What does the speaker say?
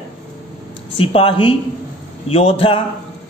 సిపాహి, యోధ.